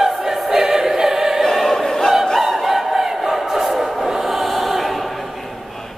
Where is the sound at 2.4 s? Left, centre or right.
Centre.